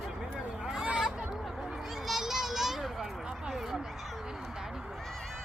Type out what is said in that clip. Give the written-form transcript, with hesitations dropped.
இல்ல இல்ல இல்ல.